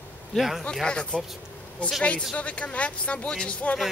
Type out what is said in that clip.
Ja, dat klopt. Ook Ze weten dat ik hem heb, staan bordjes voor me.